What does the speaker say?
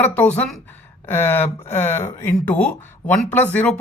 100,000 into 1 plus 0.